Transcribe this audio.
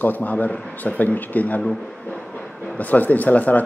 ስካውት ማህበር ሰልፈኞች ይገኛሉ። በ1934።